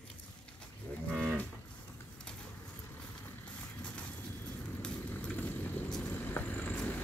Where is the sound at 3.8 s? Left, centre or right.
Centre.